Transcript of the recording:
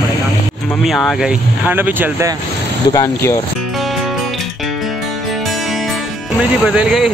पड़ेगा। मम्मी आ गई एंड अभी चलते हैं दुकान की ओर। मम्मी जी बदल गई।